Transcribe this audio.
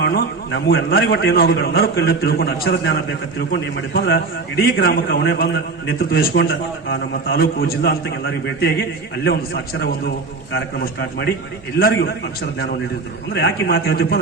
ನಮಗೂ ಎಲ್ಲರಿಗೂ ಒಟ್ಟು ಏನೋ ಆಗುದಿಲ್ಲ, ಎಲ್ಲರೂ ಕಲಿಯೋ ತಿಳ್ಕೊಂಡು ಅಕ್ಷರ ಜ್ಞಾನ ಬೇಕಂತ ತಿಳ್ಕೊಂಡು ಏನ್ ಮಾಡಿಪ್ಪ ಅಂದ್ರ ಇಡೀ ಗ್ರಾಮಕ್ಕೆ ಅವನೇ ಬಂದ ನೇತೃತ್ವ ವಹಿಸ್ಕೊಂಡು ನಮ್ಮ ತಾಲೂಕು, ಜಿಲ್ಲಾ ಅಂತ ಎಲ್ಲರಿಗೂ ಭೇಟಿಯಾಗಿ ಅಲ್ಲೇ ಒಂದು ಸಾಕ್ಷರ ಒಂದು ಕಾರ್ಯಕ್ರಮ ಸ್ಟಾರ್ಟ್ ಮಾಡಿ ಎಲ್ಲರಿಗೂ ಅಕ್ಷರ ಜ್ಞಾನವನ್ನು ನೀಡಿದ್ರು. ಅಂದ್ರೆ ಯಾಕೆ ಮಾತು ಹೇಳ್ತೀವಪ್ಪ?